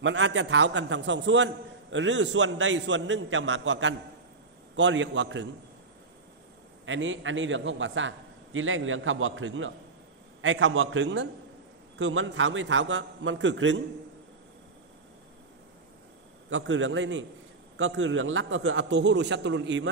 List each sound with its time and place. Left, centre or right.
0.0 s a man's voice: right
6.9 s a man's voice: right
16.4 s a man's voice: right